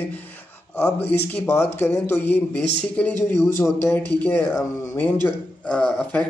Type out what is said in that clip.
अब इसकी बात करें तो ये बेसिकली जो यूज़ होता है, ठीक है, मेन जो अफेक्ट।